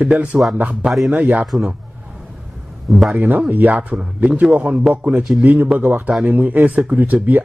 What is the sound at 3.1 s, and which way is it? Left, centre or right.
Speech, right.